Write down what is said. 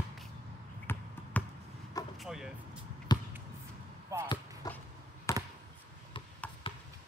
To jest. Fuck.